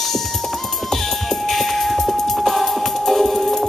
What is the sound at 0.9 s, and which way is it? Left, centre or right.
Music, centre.